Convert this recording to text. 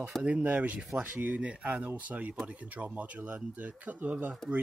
And in there is your flash unit and also your body control module and a couple of other